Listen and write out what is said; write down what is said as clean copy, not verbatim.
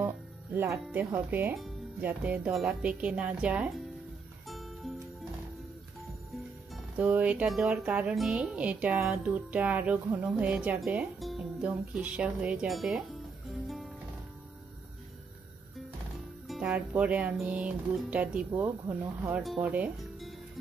লাড়তে হবে যাতে দলা পেকে না যায়। তো এটা দেওয়ার কারণেই এটা দুধটা আরও ঘন হয়ে যাবে, একদম খিসা হয়ে যাবে। তারপরে আমি গুড়টা দিব ঘন হওয়ার পরে।